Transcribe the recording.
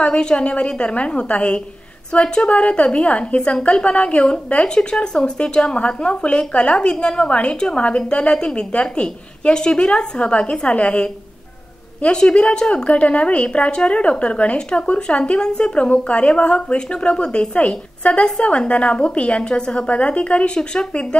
22 जानेवारी दरम्यान होत आहे. स्वच्छ भारत अभियान ही संकल्पना घेऊन रयत शिक्षण संस्थेच्या महात्मा फुले कला विज्ञान व वाणिज्य महाविद्यालयातील विद्यार्थी या शिबिरात सहभागी झाले आहेत. या शिबिराच्या उद्घाटनावेळी प्राचार्य डॉक्टर गणेश ठाकूर, शांतिवनचे प्रमुख कार्यवाहक विष्णुप्रभू देसाई, सदस्य वंदना भोपी यांच्यासह पदाधिकारी, शिक्षक, विद्यार्थी.